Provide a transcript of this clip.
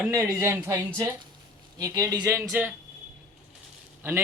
બંને design fine છે. એક એ ડિઝાઇન છે અને.